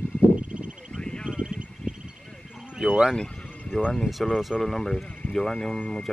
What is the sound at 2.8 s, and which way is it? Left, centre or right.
Speech, centre.